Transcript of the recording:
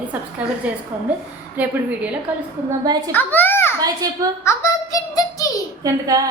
Subscriber చేసుకోండి. రేపు వీడియోలో కలుసుకుందాం. బాయ్ చెప్పు, బాయ్ చెప్పు. ఎందుకా?